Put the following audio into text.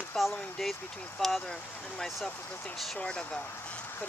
The following days between Father and myself was nothing short of a